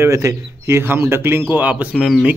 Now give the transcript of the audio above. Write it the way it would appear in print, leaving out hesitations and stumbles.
हुए थे। ये हम डकलिंग को आपस में मिक्स।